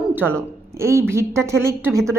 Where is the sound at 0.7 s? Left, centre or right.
Centre.